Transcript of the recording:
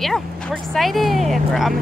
Yeah, we're excited. I'm